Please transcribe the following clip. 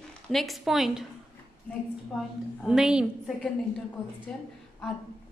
Next point. Next point. Name. Second intercostal.